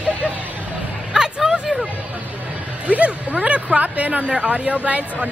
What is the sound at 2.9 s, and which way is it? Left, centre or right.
Speech, right.